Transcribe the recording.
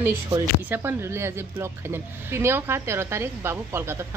Ni sorir kisa pan rwliya je vlog khainani. Tini wngkha 13 tarik babu Kolkata thang.